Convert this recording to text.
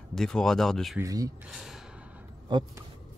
Des faux radars de suivi. Hop.